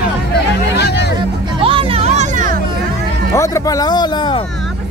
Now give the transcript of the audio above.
Hola, hola. Otro para la ola.